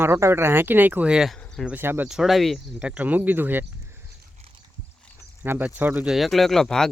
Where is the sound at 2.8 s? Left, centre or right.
Right.